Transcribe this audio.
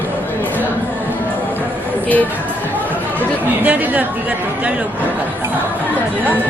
이게 미나리가 네가 더 잘라올 것 같다. 미나리요?